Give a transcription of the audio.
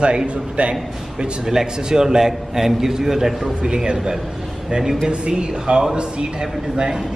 Sides of the tank, which relaxes your leg and gives you a retro feeling as well. Then you can see how the seat have been designed.